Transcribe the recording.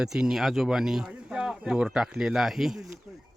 पद्धतीने आजोबांनी दोर टाकलेला आहे.